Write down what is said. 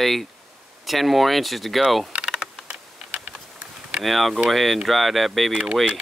10 more inches to go, and then I'll go ahead and dry that baby away.